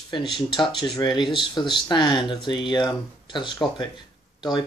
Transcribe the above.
Finishing touches really. This is for the stand of the telescopic.